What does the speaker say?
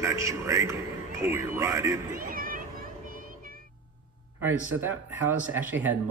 Snatch your ankle and pull you right in with them. All right, so that house actually had